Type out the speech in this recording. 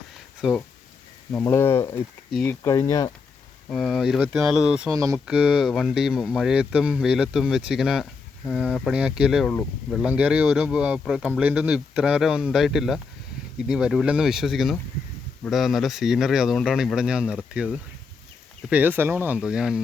So നമ്മൾ ഈ കഴിഞ്ഞ 24 ദിവസവും നമുക്ക് വണ്ടി മഴയത്തും വെയിലത്തും വെച്ചിങ്ങനെ പണിയാക്കിയാലേ ഉള്ളൂ. വെള്ളം കയറി ഒരു കംപ്ലൈന്റൊന്നും ഇത്ര നേരം ഉണ്ടായിട്ടില്ല. ഇനി വരൂലെന്ന് വിശ്വസിക്കുന്നു. ഇവിടെ നല്ല സീനറി, അതുകൊണ്ടാണ് ഇവിടെ ഞാൻ നിർത്തിയത്. ഇപ്പോൾ ഏത് സ്ഥലമാണോ എന്തോ ഞാൻ.